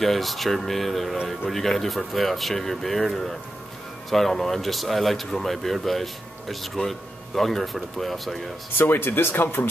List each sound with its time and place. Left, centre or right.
0.0 s speech: centre
1.1 s speech: centre
1.5 s speech: centre
8.7 s speech: left